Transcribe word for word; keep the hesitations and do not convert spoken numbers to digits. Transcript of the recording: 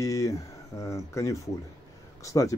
И э, канифоль. Кстати,